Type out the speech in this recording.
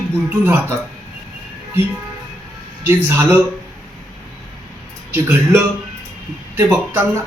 गुंतून राहतात की जे झालं, जे घडलं ते बघताना.